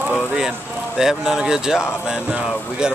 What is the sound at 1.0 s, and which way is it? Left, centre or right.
A man's voice, centre.